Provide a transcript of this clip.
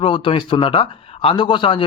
ప్రభుత్వం ఇస్తుందట. అందుకోసం అని.